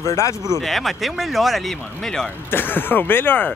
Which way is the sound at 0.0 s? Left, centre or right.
Left.